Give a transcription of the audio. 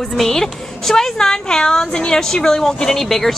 Rosemead. She weighs 9 pounds, and you know, she really won't get any bigger.